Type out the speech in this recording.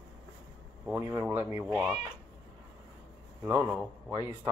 Won't even let me walk. Lono, why are you stopping?